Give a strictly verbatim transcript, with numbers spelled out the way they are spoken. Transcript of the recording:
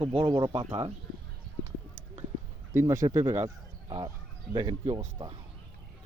বড় বড় পাতা, তিন মাসের পেঁপে গাছ, আর দেখেন কি অবস্থা।